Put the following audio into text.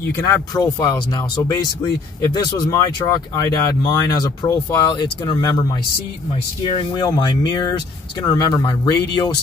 You can add profiles now. So basically, if this was my truck, I'd add mine as a profile. It's going to remember my seat, my steering wheel, my mirrors. It's going to remember my radio.